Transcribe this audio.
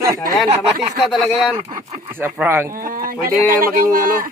Ayan, amatista talaga yan. It's a prank. Pwede maging ano.